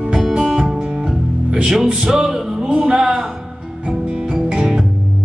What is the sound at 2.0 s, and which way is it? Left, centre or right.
Music, centre.